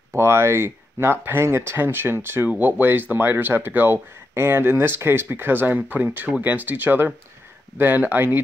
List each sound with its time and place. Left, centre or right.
0.1 s speech: right